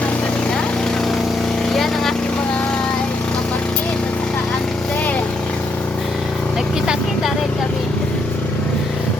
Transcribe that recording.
Kanina. Yan ang aking mga kapatid at saka ante. Nagkita-kita rin kami.